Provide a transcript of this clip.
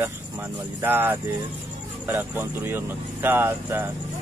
Manualidades, para construir nuestras casas.